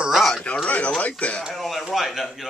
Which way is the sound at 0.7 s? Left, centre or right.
Left.